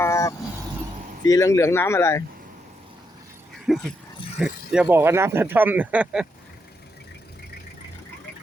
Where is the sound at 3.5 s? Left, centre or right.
Centre.